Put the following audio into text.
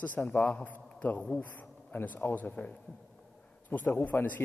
Ist ein wahrhafter Ruf eines Auserwählten. Es muss der Ruf eines